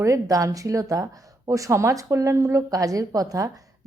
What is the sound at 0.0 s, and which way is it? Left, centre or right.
Speech, right.